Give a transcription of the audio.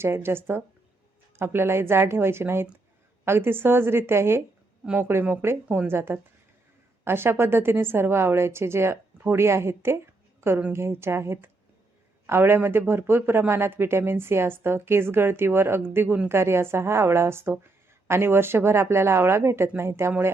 आहेत. जास्त आपल्याला हे जाड ठेवायचे नाहीत. अगदी सहजरित्या हे मोकळे मोकळे होऊन जातात. अशा पद्धतीने सर्व आवळ्याचे जे फोडी आहेत ते करून घ्यायचे आहेत. आवळ्यामध्ये भरपूर प्रमाणात व्हिटॅमिन सी असतं. केस गळतीवर अगदी गुणकारी असा हा आवळा असतो आणि वर्षभर आपल्याला आवळा भेटत नाही, त्यामुळे.